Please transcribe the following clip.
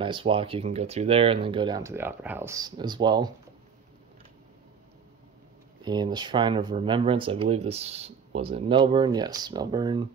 Nice walk. You can go through there and then go down to the Opera House as well. And the Shrine of Remembrance, I believe this was in Melbourne. Yes, Melbourne.